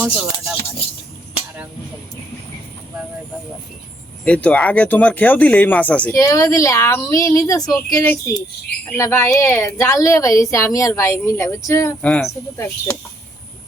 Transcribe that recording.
মশলাটা বাড়ে আর আমি বাবা বাবা। এই তো আগে তোমার খেয়াও দিলে এই মাছ আছে। খেয়ে দিলে আমি নিজে চোখে দেখছি না ভাই, জাল লিয়ে বাইরেছি আমি আর ভাই মিলা, বুঝছো? হ্যাঁ। ছোট থাকতে।